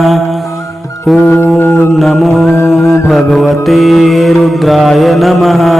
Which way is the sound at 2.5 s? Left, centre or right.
Left.